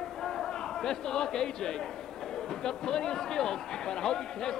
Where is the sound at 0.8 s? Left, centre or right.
Left.